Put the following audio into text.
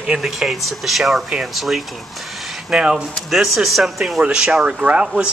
Indicates that the shower pan's leaking. Now, this is something where the shower grout was